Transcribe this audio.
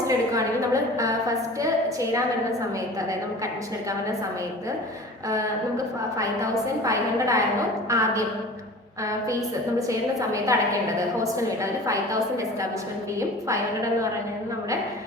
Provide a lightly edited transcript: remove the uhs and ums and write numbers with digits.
എടുക്കുകയാണെങ്കിൽ നമ്മൾ ഫസ്റ്റ് ചേരാൻ വരുന്ന സമയത്ത്, അതായത് നമുക്ക് അഡ്മിഷൻ എടുക്കാൻ വരുന്ന സമയത്ത് നമുക്ക് 5500 ആയിരുന്നു ആദ്യം ഫീസ് നമ്മൾ ചേരുന്ന സമയത്ത് അടയ്ക്കേണ്ടത് ഹോസ്റ്റലിന്. അതിൽ 5000 എസ്റ്റാബ്ലിഷ്മെൻറ്റ് ഫീയും 500 എന്ന് പറയുന്നത് നമ്മുടെ